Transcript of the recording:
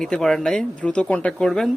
নিতে পারেন নাই, দ্রুত কন্ট্যাক্ট করবেন।